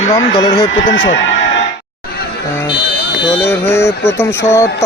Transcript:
দলের হয়ে প্রথম শট, দলের হয়ে প্রথম শট।